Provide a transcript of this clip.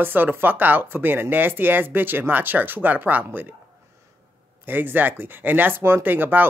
So the fuck out for being a nasty ass bitch in my church. Who got a problem with it? Exactly. And that's one thing about